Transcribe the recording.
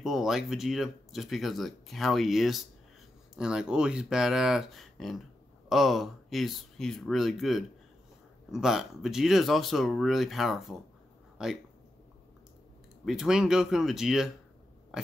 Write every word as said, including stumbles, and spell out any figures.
Like Vegeta just because of how he is, and like, oh, he's badass, and oh, he's he's really good. But Vegeta is also really powerful. Like, between Goku and Vegeta, I